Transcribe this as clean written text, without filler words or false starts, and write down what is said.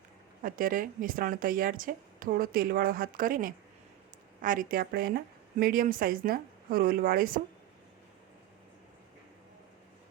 અત્યારે મિશ્રણ તૈયાર છે. થોડો તેલવાળો હાથ કરીને આ રીતે આપણે એના મીડિયમ સાઇઝના રોલ વાળીશું.